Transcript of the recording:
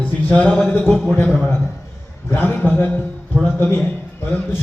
शहरामध्ये तर खूप मोठ्या प्रमाणात आहे, ग्रामीण भागात थोडा कमी आहे, परंतु.